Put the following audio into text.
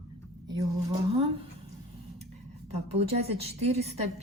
Його вага. Так, получается 400.